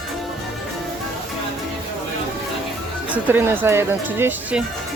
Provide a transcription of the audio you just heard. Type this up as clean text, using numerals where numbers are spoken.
Cytryny za 1,30.